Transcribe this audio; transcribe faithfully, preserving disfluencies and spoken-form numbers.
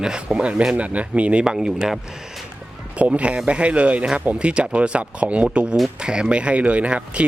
นะผมอ่านไม่ถนัดนะ มีในบังอยู่นะครับ ผมแถมไปให้เลยนะครับผมที่จับโทรศัพท์ของ Motowolf แถมไปให้เลยนะครับที่